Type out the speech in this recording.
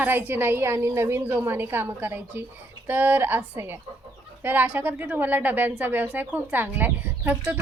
करायची नाही आणि नवीन जोमाने कामं करायची. तर असं आहे. तर आशा करते तुम्हाला डब्यांचा व्यवसाय खूप चांगला आहे. फक्त.